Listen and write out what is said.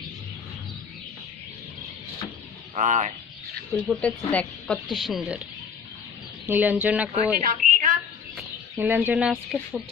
ফুল ফুটেছে দেখ কত সুন্দর। নীলাঞ্জনা কই? নীলাঞ্জনা আজকে ফুটে।